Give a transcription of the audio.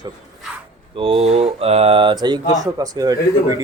তো যাই হোক দর্শক, আজকে।